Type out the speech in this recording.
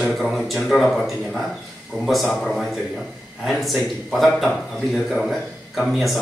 இருக்கிறவங்க ஜென்ரலாக பார்த்தீங்கன்னா ரொம்ப சாப்பிட்ற மாதிரி தெரியும். ஆன்சைட்டி, பதட்டம் அப்படின்னு இருக்கிறவங்க கம்மியாக.